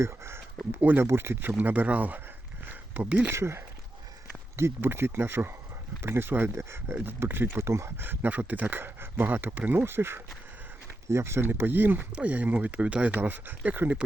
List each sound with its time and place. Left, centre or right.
0.0 s a sound: right
0.8 s speech: right
1.0 s speech: right
3.2 s speech: right
6.5 s speech: right
6.9 s speech: right
7.9 s speech: right
9.8 s speech: right
12.1 s speech: right